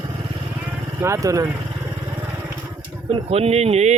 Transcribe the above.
หมาตัวนั้น มันขนหยุ่ย